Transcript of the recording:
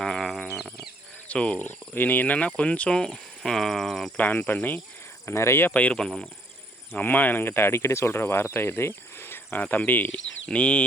So இனி என்னென்னா கொஞ்சம் பிளான் பண்ணி நிறைய பயிர் பண்ணணும். அம்மா என்கிட்ட அடிக்கடி சொல்கிற வார்த்தை இது, தம்பி நீ.